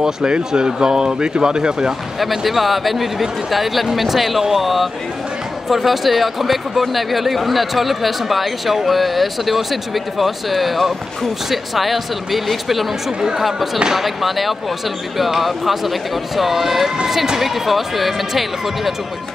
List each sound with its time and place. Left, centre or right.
0.0 s speech: right
2.1 s speech: centre